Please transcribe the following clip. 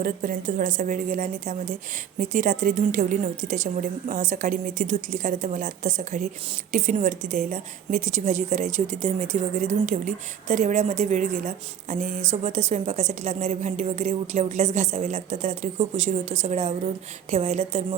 आवरतपर्यंत थोडासा वेळ गेला आणि त्यामध्ये मेथी रात्री धुवून ठेवली नव्हती, त्याच्यामुळे सकाळी मेथी धुतली, कारण तर मला आत्ता सकाळी टिफिनवरती द्यायला मेथीची भाजी करायची होती, तर मेथी वगैरे धुवून ठेवली. तर एवढ्यामध्ये वेळ गेला आणि सोबतच स्वयंपाकासाठी लागणारे भांडी वगैरे उठल्या उठल्याच घासावे लागतात. रात्री खूप उशीर होतो सगळं आवरून ठेवायला, तर मग.